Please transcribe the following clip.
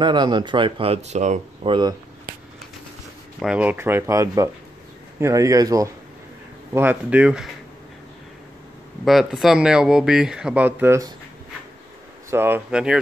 Not on the tripod, so, or my little tripod, but you know, you guys will have to do. But the thumbnail will be about this. So then here's